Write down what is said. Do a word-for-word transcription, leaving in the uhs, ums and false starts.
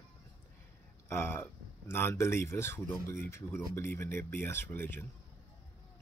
Uh, non-believers who don't believe, who don't believe in their B S religion.